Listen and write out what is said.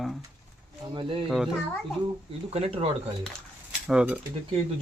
ಆಮೇಲೆ ಇದು connector rod ಖಾಲಿ. ಇದಕ್ಕೆ ಇದು.